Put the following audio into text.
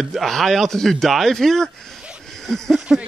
A high altitude dive here?